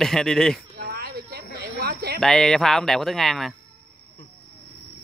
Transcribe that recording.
Đi đi. Đây pha cũng đẹp của Tuấn An nè.